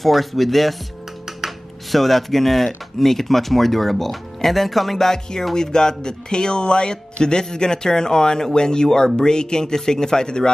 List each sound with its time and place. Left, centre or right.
0.0 s speech: centre
1.4 s computer keyboard: centre
1.9 s speech: centre; by 10.5 s left